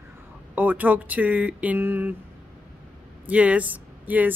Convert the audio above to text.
or talked to in years.